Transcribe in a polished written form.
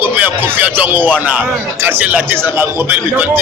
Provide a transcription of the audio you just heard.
Mpe ya Kofi ajongo wana, Quartier Latin ezalaka mobile mutualité.